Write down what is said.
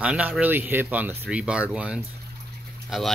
I'm not really hip on the 3-barred ones. I